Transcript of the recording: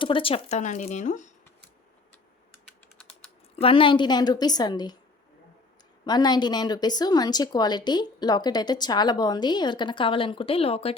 కూడా చెప్తానండి నేను. 199 రూపీస్ అండి. 199 రూపీస్. మంచి క్వాలిటీ లాకెట్ అయితే చాలా బాగుంది. ఎవరికైనా కావాలనుకుంటే లాకెట్.